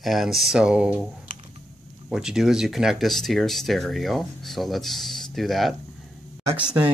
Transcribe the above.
And so what you do is you connect this to your stereo. So let's do that. Next thing.